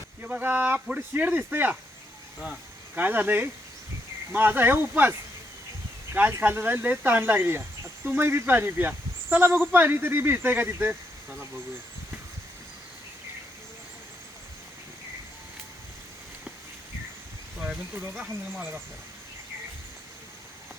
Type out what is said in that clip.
हे बघा, पुढे शेड दिसतंय या. काय झालंय, माझा हे उपास काय खाल्लं नाही, लय तहान लागली या. आता तुम्ही बी पाणी प्या. चला बघू पाणी तरी मिळतंय का तिथं. चला बघूया. सोयाबीन तुडव का हंगल मालक आपल्याला.